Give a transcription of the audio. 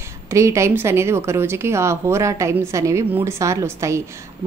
3 times అనేది ఒక రోజుకి ఆ హోరా టైమ్స్ అనేవి 3 సార్లు వస్తాయి.